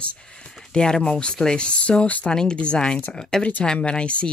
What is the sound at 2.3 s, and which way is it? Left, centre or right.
Speech, centre.